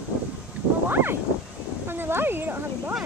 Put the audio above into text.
Well, why? On the ladder, you don't have a bar.